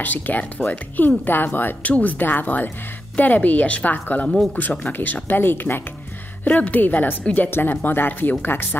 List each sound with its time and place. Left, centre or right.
0.0 s speech: left
1.8 s speech: left
6.4 s speech: left